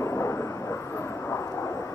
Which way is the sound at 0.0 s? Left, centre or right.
Left.